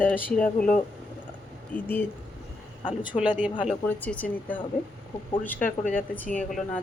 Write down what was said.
শিরাগুলো দিয়ে আলু ছোলা দিয়ে ভালো করে চেঁচে নিতে হবে, খুব পরিষ্কার করে, যাতে ঝিঙেগুলো না।